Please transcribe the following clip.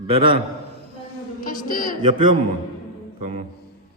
Beren. Kaçtı. Yapıyor mu? Tamam.